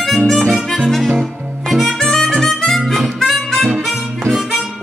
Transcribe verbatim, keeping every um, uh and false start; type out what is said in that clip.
(no speech)